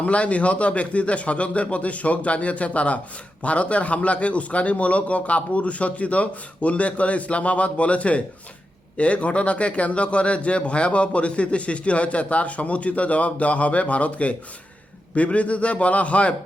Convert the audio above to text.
হামলায় নিহত ব্যক্তিদের স্বজনদের প্রতি শোক জানিয়েছে তারা। ভারতের হামলাকে উস্কানিমূলক ও কাপুরুষোচিত উল্লেখ করে ইসলামাবাদ বলেছে, এ ঘটনাকে কেন্দ্র করে যে ভয়াবহ পরিস্থিতি সৃষ্টি হয়েছে তার সমুচিত জবাব দেওয়া হবে ভারতকে। বিবৃতিতে বলা হয়,